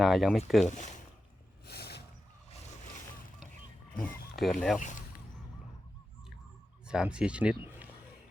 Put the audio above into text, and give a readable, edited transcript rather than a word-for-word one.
ยังไม่เกิด เกิดแล้ว 3-4 ชนิด